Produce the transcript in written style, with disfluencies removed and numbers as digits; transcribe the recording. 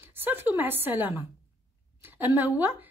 صافي ومع السلامة. اما هو.